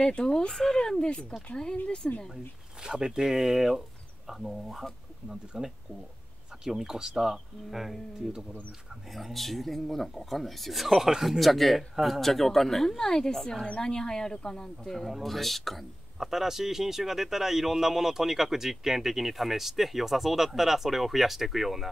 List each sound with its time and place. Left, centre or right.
0.1 s speech: left
2.8 s a man's voice: centre
9.1 s a man's voice: centre
11.3 s speech: centre
14.8 s speech: centre
16.2 s a man's voice: centre